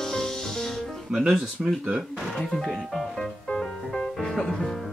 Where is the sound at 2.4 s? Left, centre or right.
Centre.